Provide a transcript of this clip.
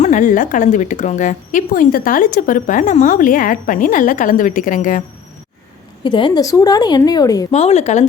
நல்லா கலந்து விட்டுக்கிறோங்க. இப்போ இந்த தாளிச்ச பருப்பை நான் மாவுலேயே ஆட் பண்ணி நல்லா கலந்து விட்டுக்கிறேங்க. இதை இந்த சூடான எண்ணெயோடைய மாவுல கலந்து.